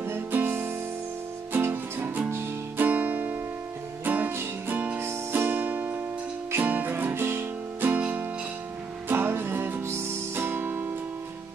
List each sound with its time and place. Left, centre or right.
0.0 s music: right
8.0 s music: right
9.1 s music: right